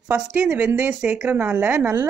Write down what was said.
ஃபஸ்ட்டே இந்த வெந்தயம் சேர்க்குறனால நல்லா